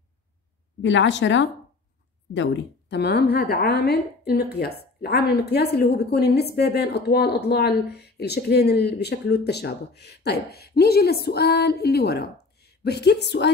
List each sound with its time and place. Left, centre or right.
0.8 s a woman's voice: left